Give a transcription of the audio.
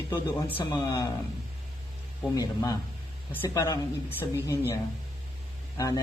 Ito doon sa mga pumirma. Kasi parang ang ibig sabihin niya,